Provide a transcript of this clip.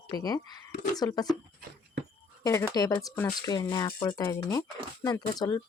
ಸ್ವಲ್ಪ 2 ಟೇಬಲ್ ಸ್ಪೂನಷ್ಟು ಎಣ್ಣೆ ಹಾಕ್ಕೊಳ್ತಾ ಇದ್ದೀನಿ. ನಂತರ ಸ್ವಲ್ಪ.